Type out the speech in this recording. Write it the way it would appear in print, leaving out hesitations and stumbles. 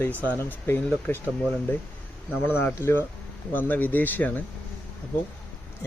ഈ സാധനം സ്പെയിനിലൊക്കെ ഇഷ്ടംപോലെ ഉണ്ട്. നമ്മുടെ നാട്ടിൽ വന്ന വിദേശിയാണ്. അപ്പോൾ.